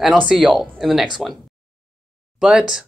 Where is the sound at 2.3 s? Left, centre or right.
Centre.